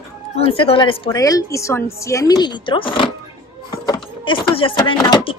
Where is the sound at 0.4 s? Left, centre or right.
Left.